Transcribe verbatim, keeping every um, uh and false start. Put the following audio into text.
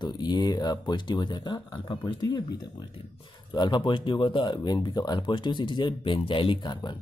तो ये पॉजिटिव हो जाएगा, अल्फा पॉजिटिव या बीटा पॉजिटिव। तो अल्फा पॉजिटिव होगा तो when become alpha positive, it is a benzylic carbon.